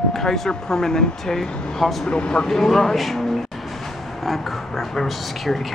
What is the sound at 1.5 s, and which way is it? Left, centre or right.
Speech, left.